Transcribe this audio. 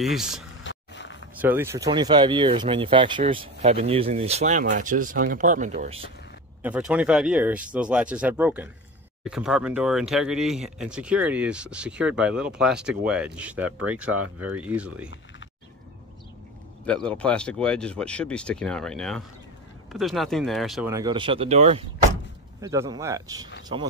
So at least for 25 years, manufacturers have been using these slam latches on compartment doors. And for 25 years, those latches have broken. The compartment door integrity and security is secured by a little plastic wedge that breaks off very easily. That little plastic wedge is what should be sticking out right now, but there's nothing there, so when I go to shut the door, it doesn't latch. It's almost